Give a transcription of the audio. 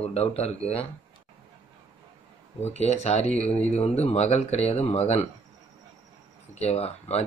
ஒரு டவுட்டாக இருக்குது. ஓகே, சாரி, இது வந்து மகள் கிடையாது, மகன். ஓகேவா? மாற்றி.